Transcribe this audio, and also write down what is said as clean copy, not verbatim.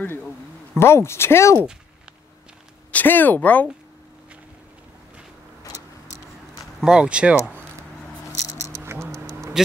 Bro, chill. Chill, bro. Bro, chill.